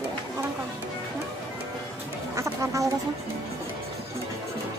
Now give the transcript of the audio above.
Ewan ko. No? Pasok lang tayo guys, no?